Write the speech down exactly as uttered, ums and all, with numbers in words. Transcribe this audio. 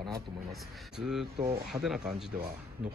なと思います。ずっと派手な感じでは残